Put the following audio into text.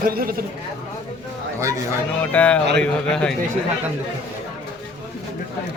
হয়নি, হয়নি। ওটা ওইভাবে হয়নি। বেশি ঝাঁকান দিতে।